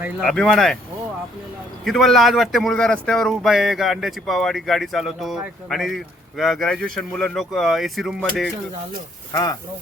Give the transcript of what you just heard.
अभिमान आहे. हो, आपल्याला. की तुम्हाला लाज वाटते, मुलगा रस्त्यावर उभा आहे, अंड्याची पावाडी गाडी चालवतो आणि ग्रॅज्युएशन मुलं लोक एसी रूम मध्ये. शिक्षण झालं. हा.